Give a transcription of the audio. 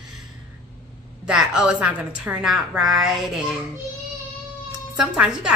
That, oh, it's not going to turn out right. And sometimes you got